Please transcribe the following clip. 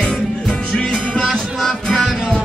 Жизнь пошла в.